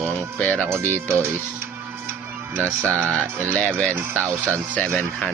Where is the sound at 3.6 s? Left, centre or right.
Centre.